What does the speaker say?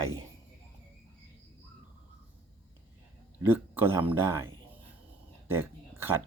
ลึกก็ทำได้ แต่ขัด